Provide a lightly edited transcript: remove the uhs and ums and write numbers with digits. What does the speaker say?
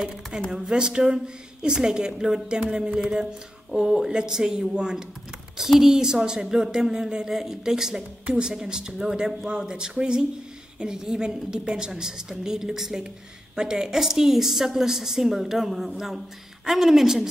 And a WezTerm is like a bloated terminal emulator. Or let's say you want Kitty is also a bloated terminal emulator. It takes like 2 seconds to load up. Wow, that's crazy. And it even depends on system D, it looks like. But ST is suckless symbol terminal. Now, I'm going to mention